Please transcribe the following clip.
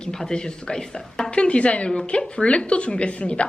받으실 수가 있어요. 같은 디자인으로 이렇게 블랙도 준비했습니다.